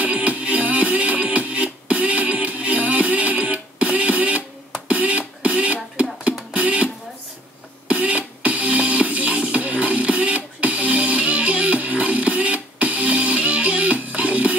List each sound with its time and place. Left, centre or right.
0.0 s music: right
4.8 s a sound: right
6.5 s music: right
7.9 s music: right